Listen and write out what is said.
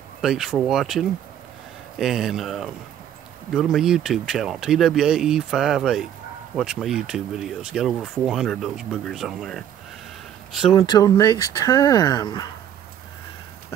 Thanks for watching, and go to my YouTube channel, TWAE58. Watch my YouTube videos. Got over 400 of those boogers on there. So until next time,